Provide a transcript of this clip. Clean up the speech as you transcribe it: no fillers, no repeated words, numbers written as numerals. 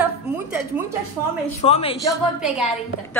Muitas, muitas fomes, fomes. Eu vou pegar então.